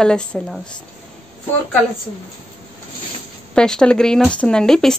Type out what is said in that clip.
Colours ఎలా వస్తుంది? 4 colours ఉన్నాయి. పేస్టల్ గ్రీన్ వస్తుందండి.